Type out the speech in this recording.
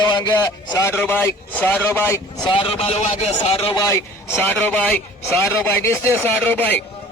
वांग 60 रुपये, 60 रुपये, 60 रुपयाला वांग, 60 रुपये, 60 रुपये, 60 रुपये, नुसते 60 रुपये.